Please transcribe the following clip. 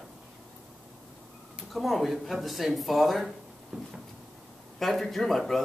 Well, come on, we have the same father. Patrick, you're my brother.